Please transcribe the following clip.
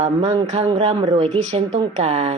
ความมั่งคั่งร่ำรวยที่ฉันต้องการ